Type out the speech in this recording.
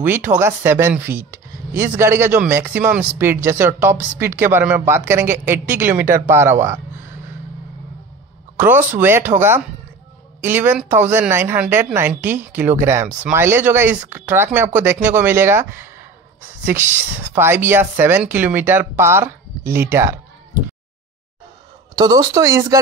Width होगा 7 feet. इस गाड़ी का जो मैक्सिमम स्पीड जैसे टॉप स्पीड के बारे में बात करेंगे 80 kilometre per hour. Gross weight होगा 11,990 किलोग्राम्स। माइलेज होगा इस ट्रक में आपको देखने को मिलेगा 6, 5 या 7 किलोमीटर पर लीटर। तो दोस्तों इस गाड़ी।